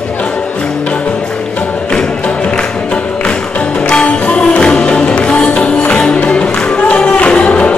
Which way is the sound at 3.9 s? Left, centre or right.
Left.